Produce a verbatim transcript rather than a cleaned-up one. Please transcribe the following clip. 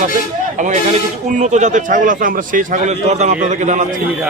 আছে এবং এখানে কিছু উন্নত জাতের ছাগল আছে, আমরা সেই ছাগলের দরদাম আপনাদেরকে জানাচ্ছি।